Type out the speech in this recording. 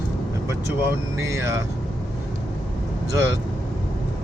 बच्चूभाऊंनी जो.